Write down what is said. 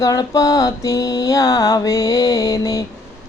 ગણપતિ આવે ને.